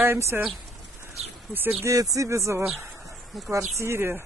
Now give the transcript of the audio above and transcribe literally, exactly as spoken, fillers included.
У Сергея Цибизова на квартире.